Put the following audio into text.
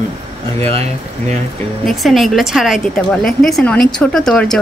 দেখছেন, এগুলো ছাড়াই দিতে বলে। দেখছেন অনেক ছোট তো ওর।